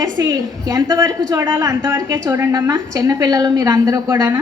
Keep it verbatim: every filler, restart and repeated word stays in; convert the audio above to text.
చేసి ఎంతవరకు చూడాలో అంతవరకే చూడండి అమ్మా, చిన్నపిల్లలు మీరు అందరూ కూడా.